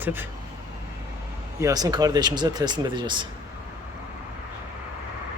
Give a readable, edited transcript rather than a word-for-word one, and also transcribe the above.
Yasin kardeşimize teslim edeceğiz.